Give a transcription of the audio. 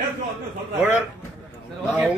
தோழர், நான்.